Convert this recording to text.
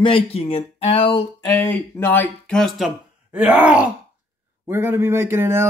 Making an LA Knight custom. Yeah! We're going to be making an